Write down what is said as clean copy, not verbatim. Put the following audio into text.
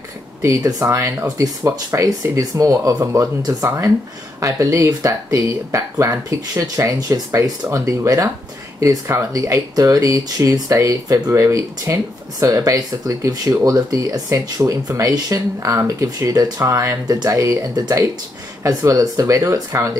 The design of this watch face, it is more of a modern design. I believe that the background picture changes based on the weather. It is currently 8:30 Tuesday, February 10th, so it basically gives you all of the essential information. It gives you the time, the day and the date, as well as the weather. It's currently